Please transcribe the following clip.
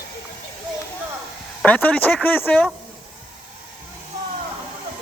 배터리 체크했어요?